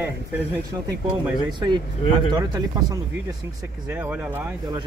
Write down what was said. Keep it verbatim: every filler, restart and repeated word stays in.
É, infelizmente não tem como, mas é isso aí. A Vitória tá ali passando o vídeo, assim que você quiser, olha lá, e ela já